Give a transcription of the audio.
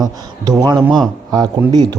ધોવાણમાં આ કુંડી.